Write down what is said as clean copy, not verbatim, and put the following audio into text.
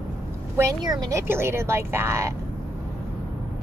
When you're manipulated like that,